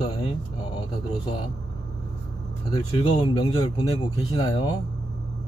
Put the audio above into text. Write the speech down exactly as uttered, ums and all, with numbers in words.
어, 다들 어서와. 다들 즐거운 명절 보내고 계시나요?